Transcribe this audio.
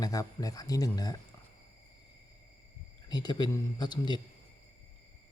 นะครับรายการที่1นะ อันนี้จะเป็นพระสมเด็จ